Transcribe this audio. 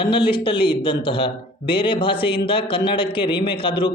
ನನ್ನ ಲಿಸ್ಟಲ್ಲಿ ಇದ್ದಂತಹ ಬೇರೆ ಭಾಷೆಯಿಂದ ಕನ್ನಡಕ್ಕೆ ರೀಮೇಕ್ ಆದರೂ.